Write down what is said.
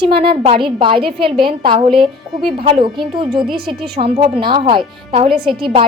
সীমানার বাড়ির বাইরে ফেলবেন তাহলে খুবই ভালো, কিন্তু যদি সেটি সম্ভব না হয় তাহলে সেটি।